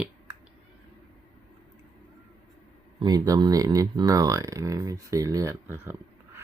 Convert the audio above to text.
มีตำหนินิดหน่อยไม่มีซีเรียสนะครับ